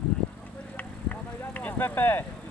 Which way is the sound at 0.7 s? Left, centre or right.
Left.